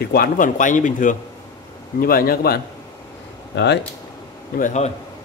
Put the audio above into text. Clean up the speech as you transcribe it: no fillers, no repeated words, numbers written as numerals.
Thì quạt nó vẫn quay như bình thường. Như vậy nha các bạn. Đấy, như vậy thôi.